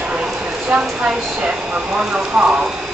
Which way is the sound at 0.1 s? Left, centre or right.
Centre.